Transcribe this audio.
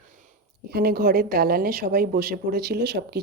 এখানে ঘরের দালানে সবাই বসে পড়েছিল সব।